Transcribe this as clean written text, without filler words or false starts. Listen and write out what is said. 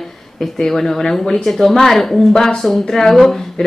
bueno, en algún boliche tomar un vaso, un trago, pero